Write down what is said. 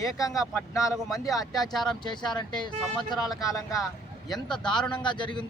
ఏకంగా 14 మంది అత్యాచారం చేశారంటే సంవత్సరాల కాలంగా ఎంత దారుణంగా జరిగిందో.